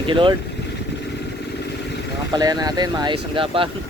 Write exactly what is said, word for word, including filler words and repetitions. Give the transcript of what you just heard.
Thank you, Lord. Mga ampalaya natin, maayos ang gapang.